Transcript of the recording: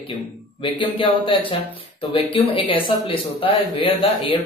Vacuum क्या होता है? अच्छा, तो वैक्यूम एक ऐसा प्लेस होता है where the air